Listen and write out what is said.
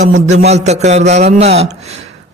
मुद्देमाल तक्रारदारांना.